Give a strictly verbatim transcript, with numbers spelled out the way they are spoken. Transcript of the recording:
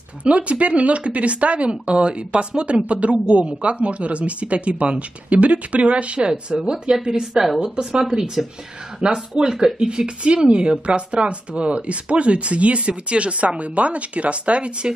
Ну, теперь немножко переставим, э, посмотрим по-другому, как можно разместить такие баночки. И брюки превращаются. Вот я переставила. Вот посмотрите, насколько эффективнее пространство используется, если вы те же самые баночки расставите.